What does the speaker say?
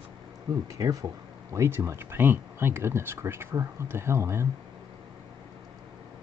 Ooh, careful. Way too much paint. My goodness, Christopher. What the hell, man?